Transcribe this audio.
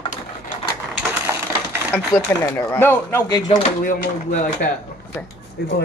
I'm flipping it around. No, no, Gage, don't leave it like that. Okay.